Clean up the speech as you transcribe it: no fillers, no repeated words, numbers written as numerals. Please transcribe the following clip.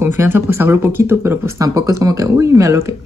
Confianza, pues hablo poquito, pero pues tampoco es como que, uy, me aloque.